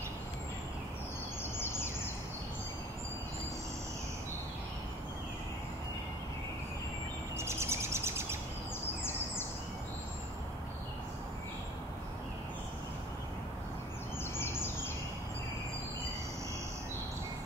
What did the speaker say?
(no speech)